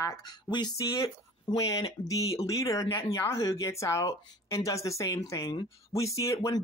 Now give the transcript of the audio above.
We see it when the leader, Netanyahu, gets out and does the same thing. We see it when